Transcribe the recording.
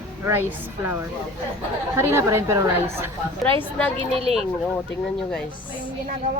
Rice flour. Harina pa rin pero rice. Rice na giniling. Oh, tingnan nyo guys. Yung ginagawa.